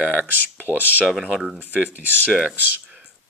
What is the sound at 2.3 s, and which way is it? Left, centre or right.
Speech, centre.